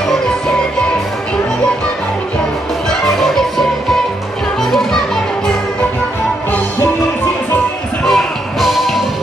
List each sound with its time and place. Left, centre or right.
3.2 s music: centre
4.6 s children playing: centre
8.0 s music: centre